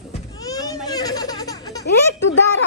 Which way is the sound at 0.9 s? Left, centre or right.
Centre.